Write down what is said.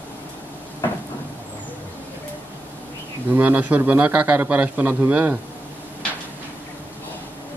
ধুমে না সরবে না, কাকার পার আসবে না ধুমে।